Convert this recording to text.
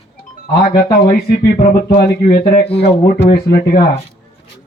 ఆ గత వైసీపీ ప్రభుత్వానికి వ్యతిరేకంగా ఓటు వేసినట్టుగా.